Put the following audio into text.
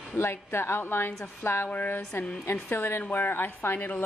Like the outlines of flowers and fill it in where I find it a little.